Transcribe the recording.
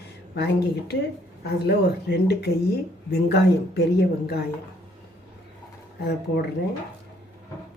வாங்கிக்கிட்டு அதில் ஒரு 2 கை வெங்காயம், பெரிய வெங்காயம் அதை போடுறேன்.